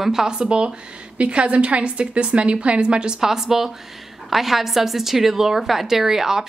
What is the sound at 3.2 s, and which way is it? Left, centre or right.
A woman's voice, centre.